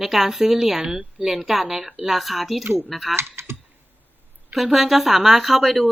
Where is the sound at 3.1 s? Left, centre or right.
Right.